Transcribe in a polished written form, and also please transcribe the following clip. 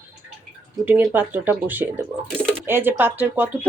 পুডিংয়ের পাত্রটা বসিয়ে দেবো। এই যে পাত্রের কতটুকু।